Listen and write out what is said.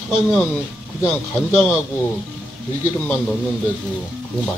하면 그냥 간장하고 들기름만 넣는데도 그